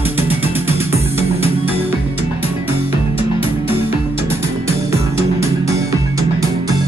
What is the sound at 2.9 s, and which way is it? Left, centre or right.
Music, centre.